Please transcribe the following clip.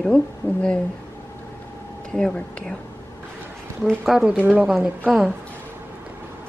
오늘 데려갈게요. 물가로 놀러 가니까.